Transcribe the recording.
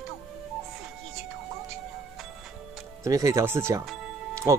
这边可以调视角。我。